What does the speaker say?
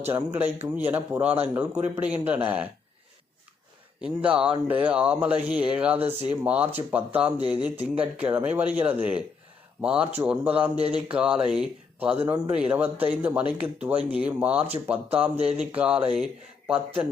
கிடைக்கும் என புராணங்கள் குறிப்பிடுகின்றன. இந்த ஆண்டு ஆமலகி ஏகாதசி மார்ச் 10ஆம் தேதி திங்கட்கிழமை வருகிறது. மார்ச் 9ஆம் தேதி காலை 11:25 மணிக்கு துவங்கி மார்ச் 10ஆம் தேதி காலை 10.